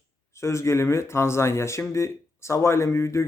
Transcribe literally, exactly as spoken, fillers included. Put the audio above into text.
Söz gelimi Tanzanya. Şimdi sabahleyin bir video.